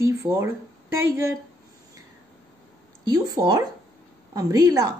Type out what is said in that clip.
T for tiger. U for umbrella.